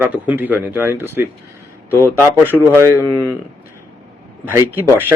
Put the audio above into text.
রাতে ঘুম ঠিক হয়নি, I need to sleep. তো তারপর শুরু হয়, ভাই কি বর্ষা।